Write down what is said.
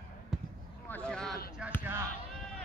Nu așa, deci așa.